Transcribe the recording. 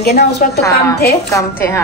ना उस वक्त तो कम थे। कम थे, हाँ।